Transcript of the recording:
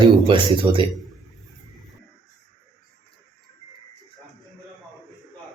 उपस्थित होते.